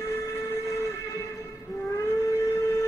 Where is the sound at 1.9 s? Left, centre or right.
Left.